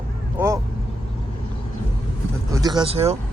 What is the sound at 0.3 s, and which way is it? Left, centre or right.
Speech, centre.